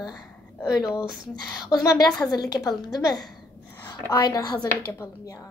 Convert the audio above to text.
Öyle olsun. O zaman biraz hazırlık yapalım, değil mi? Aynen, hazırlık yapalım ya.